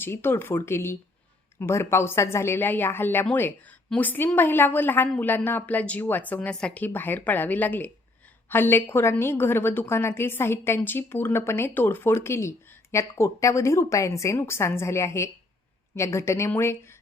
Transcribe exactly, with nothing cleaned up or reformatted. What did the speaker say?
तोडफोड केली. भर पावसात झालेल्या या हल्ल्यामुळे मुस्लिम महिला व लहान मुलांना आपला जीव वाचवण्यासाठी बाहेर पळावे लागले. हल्लेखोरांनी घर व दुकानातील साहित्यांची पूर्णपणे तोडफोड केली. यात कोट्यावधी रुपयांचे नुकसान झाले आहे. या घटनेमुळे.